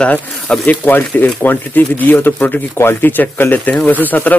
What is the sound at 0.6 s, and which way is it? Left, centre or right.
Speech, left.